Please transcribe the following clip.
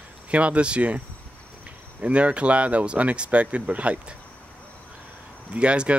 Came out this year, and they're a collab that was unexpected but hyped. If you guys got